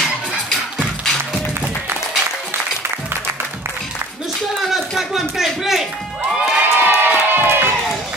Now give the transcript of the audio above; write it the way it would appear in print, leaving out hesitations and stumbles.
Ну что, народ, как вам Тайплей?